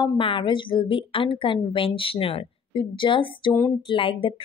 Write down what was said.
Marriage will be unconventional. You just don't like the